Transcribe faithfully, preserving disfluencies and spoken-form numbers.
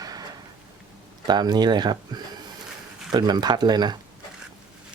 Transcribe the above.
ตามนี้เลยครับ เป็นเหมือนพัดเลยนะ